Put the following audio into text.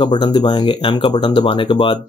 का बटन दबाएंगे। एम का बटन दबाने के बाद।